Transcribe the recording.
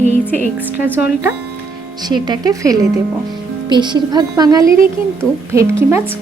এই যে এক্সট্রা জলটা সেটাকে ফেলে দেব। বেশিরভাগ বাঙালিরই কিন্তু ভেটকি মাছ।